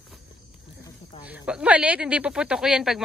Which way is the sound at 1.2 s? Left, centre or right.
Centre.